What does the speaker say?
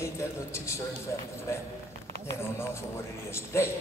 That little two-story family flat, you know, known for what it is today.